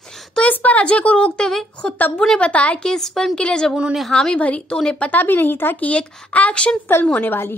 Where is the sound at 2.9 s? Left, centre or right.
Centre; by 5.9 s left.